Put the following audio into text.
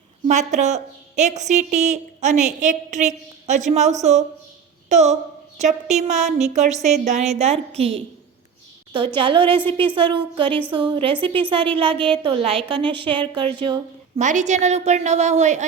માત્ર એક સીટી અને એક ટ્રીક અજમાવશો તો ચપટીમાં નીકળશે દાણેદાર ઘી. તો ચાલો રેસીપી શરૂ કરીશું. રેસીપી સારી લાગે તો લાઈક અને શેર કરજો. મારી ચેનલ ઉપર નવા હોય.